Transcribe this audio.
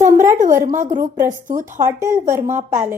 सम्राट Verma group प्रस्तुत hotel Verma palace.